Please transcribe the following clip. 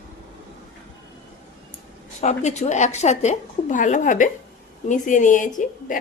সব কিছু একসাথে খুব ভালোভাবে মিশিয়ে নিয়েছি।